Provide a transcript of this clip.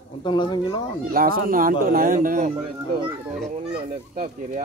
Untung langsung nyelong. Langsung ngantuk naik dengan.